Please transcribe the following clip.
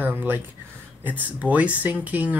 Like it's voice syncing.